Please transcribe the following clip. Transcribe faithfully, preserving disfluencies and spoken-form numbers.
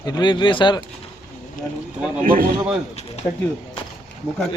ಇಡ್ರಿ ಇಡ್ರಿ ಸರ್. ಮುಖ.